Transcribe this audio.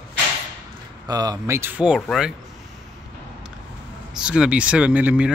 Mate 4, right? This is gonna be 7mm.